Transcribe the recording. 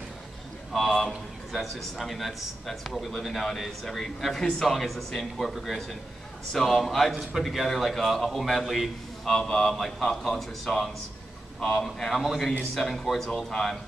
Because that's just, I mean, that's what we live in nowadays. Every song is the same chord progression. So I just put together like a whole medley of like pop culture songs. And I'm only going to use 7 chords the whole time.